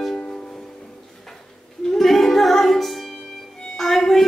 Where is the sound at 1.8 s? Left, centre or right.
Centre.